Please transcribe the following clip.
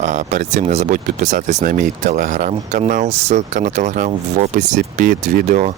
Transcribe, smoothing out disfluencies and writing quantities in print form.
А перед цим не забудь підписатись на мій телеграм-канал, ссылка на телеграм в описі під відео.